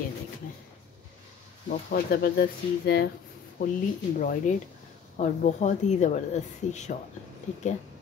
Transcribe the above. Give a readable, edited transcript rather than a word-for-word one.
ये देख लें, बहुत ज़बरदस्त चीज़ है, फुल्ली एम्ब्रॉयडर्ड और बहुत ही ज़बरदस्त सी शॉल, ठीक है।